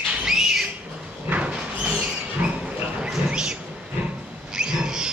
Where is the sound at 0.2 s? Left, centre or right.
Centre.